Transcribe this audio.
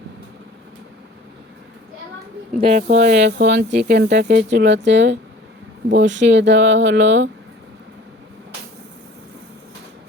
দেখো এখন চিকেনটাকে চুলাতে বসিয়ে দেওয়া হলো।